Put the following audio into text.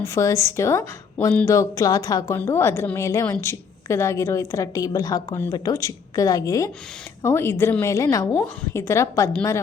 First ಒಂದು cloth ಹಾಕ್ಕೊಂಡು ಅದ್ರ ಮೇಲೆ ಒಂದು ಚಿಕ್ಕದಾಗಿರೋ ಈ ಥರ ಟೇಬಲ್ ಹಾಕ್ಕೊಂಡ್ಬಿಟ್ಟು ಚಿಕ್ಕದಾಗಿ ಇದ್ರ ಮೇಲೆ ನಾವು ಈ ಥರ ಪದ್ಮ.